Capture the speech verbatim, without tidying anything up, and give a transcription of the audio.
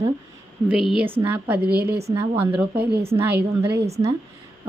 వెయ్యి వేసినా, పదివేలు వేసినా, వంద రూపాయలు వేసినా, ఐదు వందలు వేసినా.